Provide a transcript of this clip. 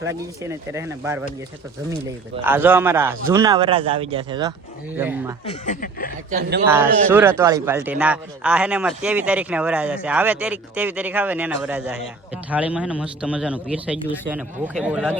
લાગી છે ને અત્યારે હે ને 12 વાગ્યે છે, તો જમી લઈ. આ જો અમારા જૂના વરાજ આવી ગયા છે જો જમવા. આ સુરત વાળી પાર્ટી ના આ હે ને અમારે 23 તારીખ ના વરાજા છે. હવે 23 તારીખ આવે ને એના વરાજા છે. થાળીમાં હે ને મસ્ત મજાનું પીરસાઈ ગયું છે અને ભૂખે બહુ લાગી.